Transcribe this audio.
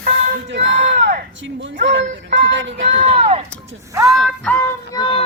늦어도 집 먼 사람들은 기다리다 기다리다 지쳐서 차가 없으니까 가버리는.